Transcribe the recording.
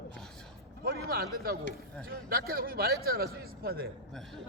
버리면 안 된다고. 지금 라켓 거기 말했잖아, sweet spot에.